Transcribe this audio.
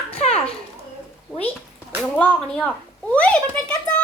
ค่ะ อุ้ยลองลอกอันนี้ออก อุ้ยมันเป็นกระจ